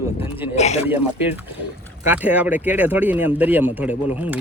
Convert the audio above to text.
ધનજીને દરિયામાં પેટ કાંઠે આપણે કેડે થોડીને એમ દરિયામાં થોડે. બોલો હું.